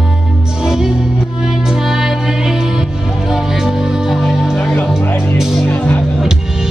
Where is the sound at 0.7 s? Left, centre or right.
Centre.